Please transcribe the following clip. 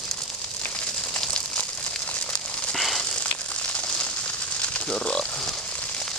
Qué horror.